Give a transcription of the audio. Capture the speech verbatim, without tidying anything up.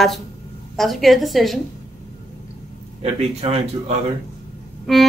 That's, that's a good decision. It'd be coming to other.